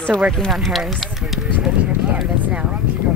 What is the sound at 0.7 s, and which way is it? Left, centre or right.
Speech, centre.